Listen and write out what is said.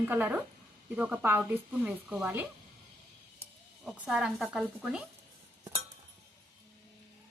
Colour ఇది ఒక పావు టీ స్పూన్ వేసుకోవాలి. ఒకసారి అంతా కలుపుకొని.